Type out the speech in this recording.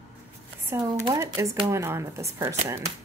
So what is going on with this person?